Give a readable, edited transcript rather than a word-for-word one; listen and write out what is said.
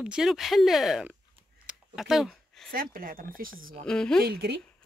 ديالو بحال عطيو. simple، هذا ما فيش الزواق. كاين ال gris.